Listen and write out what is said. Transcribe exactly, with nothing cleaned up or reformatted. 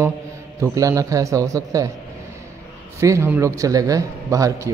ढोकला ना खाए ऐसा हो सकता है। फिर हम लोग चले गए बाहर की।